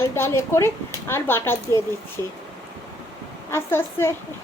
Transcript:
ডাল করে আর বাটার দিয়ে দিচ্ছি। আস্তে আস্তে।